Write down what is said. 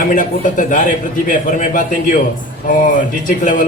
ಗ್ರಾಮೀಣ ಕೂಟದ ಧಾರೆ ಪ್ರತಿಭೆ ಪರಮೆ ಬಾತೆಂಗಿಯು ಡಿಸ್ಟ್ರಿಕ್ಟ್ ಲೆವೆಲ್.